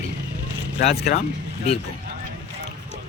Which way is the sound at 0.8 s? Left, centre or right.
Left.